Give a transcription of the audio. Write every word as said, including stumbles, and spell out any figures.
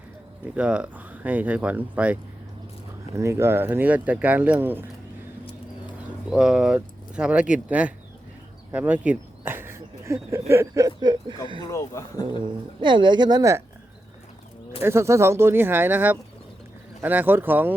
นี่ก็ให้ชัยขวัญไป อันนี้ก็ทีนี้ก็จัดการเรื่อง เอ่อชาปนกิจนะ ชาปนกิจ กับผู้โลกอ่ะ เออเนี่ยเหลือแค่นั้นแหละ ไอ้สสองตัวนี้หายนะครับ อนาคตของ